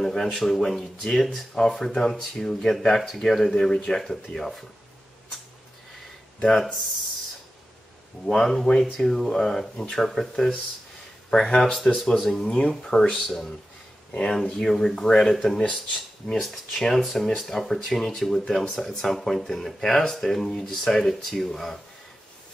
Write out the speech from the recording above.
Eventually, when you did offer them to get back together, they rejected the offer. That's one way to interpret this. Perhaps this was a new person and you regretted the missed chance, a missed opportunity with them at some point in the past, and you decided to